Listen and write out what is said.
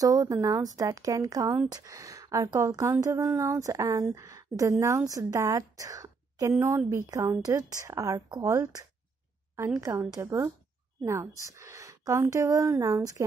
So the nouns that can count are called countable nouns, and the nouns that cannot be counted are called uncountable nouns. Countable nouns can